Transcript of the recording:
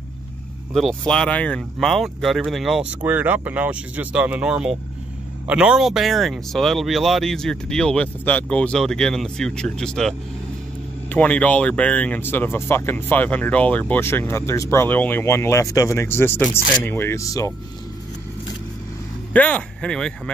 Little flat iron mount, got everything all squared up, and now she's just on a normal bearing, so that'll be a lot easier to deal with if that goes out again in the future. Just a $20 bearing instead of a fucking $500 bushing that there's probably only one left of in existence anyways. So yeah, anyway, I'm